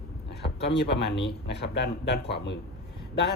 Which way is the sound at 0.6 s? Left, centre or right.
Left.